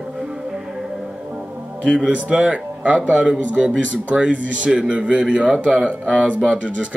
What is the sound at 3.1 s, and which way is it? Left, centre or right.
Speech, centre.